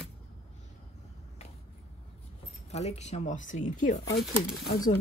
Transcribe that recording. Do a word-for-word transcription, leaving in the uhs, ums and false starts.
Falei que tinha amostrinha aqui, ó. Olha aqui, olha os.